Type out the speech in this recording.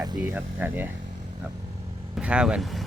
ดีครับแถวนี้ครับ ข้าวกัน